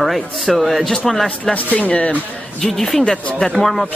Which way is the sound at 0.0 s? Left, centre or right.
Centre.